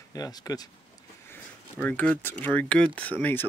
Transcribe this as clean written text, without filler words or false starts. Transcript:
Yeah, it's good. Very good, very good. That means